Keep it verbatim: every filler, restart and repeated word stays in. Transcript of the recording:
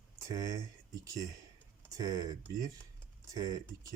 T iki, T bir, T iki.